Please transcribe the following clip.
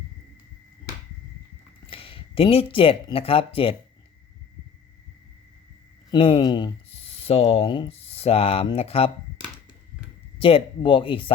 ทีนี้ 7 นะครับ 7 1 2 3 นะครับ 7 บวกอีก